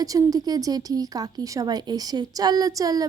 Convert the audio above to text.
পেছন দিকে জেঠি কাকি সবাই এসে চলো চলো।